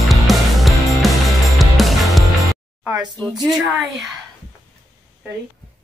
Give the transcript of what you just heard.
Alright, so let's try. Ready?